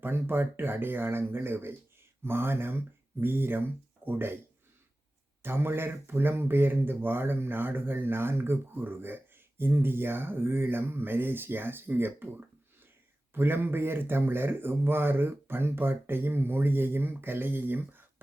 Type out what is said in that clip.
பண்பாட்டு அடையாளங்கள் எவை? மானம், வீரம், கொடை. தமிழர் புலம்பெயர்ந்து வாழும் நாடுகள் நான்கு கூறுக. India, Eelam, Malaysia, Singapore. புலம்பெயர் தமிழர் எவ்வாறு பண்பாட்டையும் மொழியையும் கலையையும்